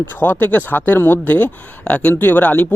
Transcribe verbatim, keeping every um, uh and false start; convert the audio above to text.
ছ থেকে সাতের মধ্যে কিন্তু এবারে আলিপুর।